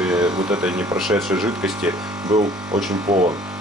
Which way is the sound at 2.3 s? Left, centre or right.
Centre.